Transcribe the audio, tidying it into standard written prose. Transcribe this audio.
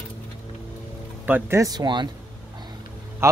But this one,